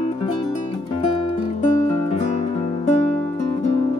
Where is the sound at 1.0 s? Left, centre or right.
Left.